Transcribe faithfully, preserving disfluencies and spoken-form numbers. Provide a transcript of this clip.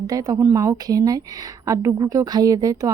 দেয়, তখন মাও খেয়ে নেয় আর ডুগুকেও খাইয়ে দেয়। তো।